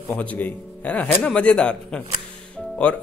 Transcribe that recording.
पहुंच गई, है ना मजेदार। और